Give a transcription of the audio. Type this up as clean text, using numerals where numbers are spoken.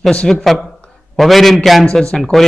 Specific for ovarian cancers and